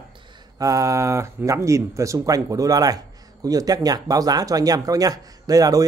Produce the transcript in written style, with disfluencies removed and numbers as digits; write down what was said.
Ngắm nhìn về xung quanh của đôi loa này cũng như test nhạc báo giá cho anh em các bác nhá. Đây là đôi.